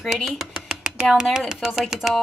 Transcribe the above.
Gritty down there that feels like it's all